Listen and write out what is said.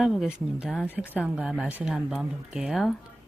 보겠습니다. 색상과 맛을 한번 볼게요.